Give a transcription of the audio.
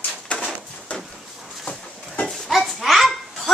Let's have